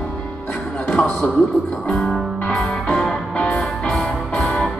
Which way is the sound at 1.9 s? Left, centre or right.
Centre.